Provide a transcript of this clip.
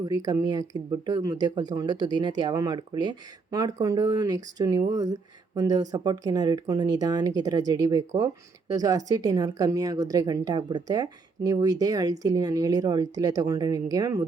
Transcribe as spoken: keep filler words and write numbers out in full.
ಉರಿ ಕಮ್ಮಿ ಹಾಕಿದ್ಬಿಟ್ಟು ಮುದ್ದೆ ಕೋಲು ತೊಗೊಂಡು ತುದಿನ ತ್ಯಾವ ಮಾಡ್ಕೊಳ್ಳಿ. ಮಾಡಿಕೊಂಡು ನೆಕ್ಸ್ಟು ನೀವು ಒಂದು ಸಪೋರ್ಟ್ಗೆ ಏನಾದ್ರು ಇಟ್ಕೊಂಡು ನಿಧಾನಕ್ಕೆ ಈ ಥರ ಜಡಿಬೇಕು. ಸೊ ಹಸಿಟ್ಟು ಏನಾದ್ರು ಕಮ್ಮಿ ಆಗೋದ್ರೆ ಗಂಟಾಗ್ಬಿಡುತ್ತೆ. ನೀವು ಇದೇ ಅಳ್ತಿಲಿ, ನಾನು ಹೇಳಿರೋ ಅಳ್ತಿಲೇ ತೊಗೊಂಡ್ರೆ ನಿಮಗೆ.